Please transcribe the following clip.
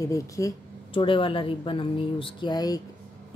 ये देखिए चौड़े वाला रिबन हमने यूज़ किया है। एक।